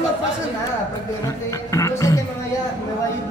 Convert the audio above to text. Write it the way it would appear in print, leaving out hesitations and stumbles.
No pasa nada, prácticamente. Yo sé que me va a ir.